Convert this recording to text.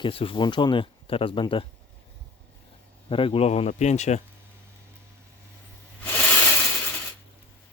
Jest już włączony. Teraz będę regulował napięcie.